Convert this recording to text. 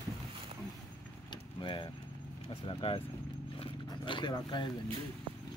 Ouais, ça c'est la KS. Ça c'est la KS22.